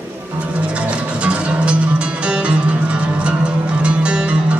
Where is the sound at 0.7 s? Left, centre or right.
Right.